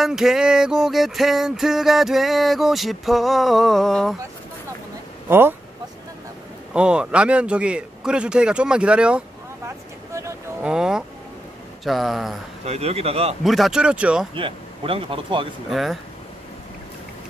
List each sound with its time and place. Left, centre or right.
0.0 s music: centre
5.3 s speech: centre
6.7 s music: centre
10.1 s a sound: centre
11.8 s music: centre
12.6 s speech: right
13.4 s music: centre
14.3 s speech: right
15.7 s music: centre